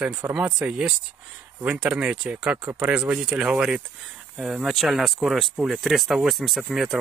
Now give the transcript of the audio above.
Информация есть в интернете. Как производитель говорит, начальная скорость пули 380 метров.